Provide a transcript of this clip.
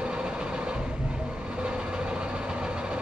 (no speech)